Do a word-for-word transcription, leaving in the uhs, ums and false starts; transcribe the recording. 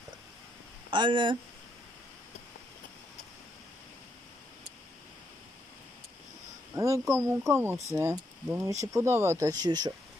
Ale... Ale komu komu, nie? Bo mi się podoba ta cisza.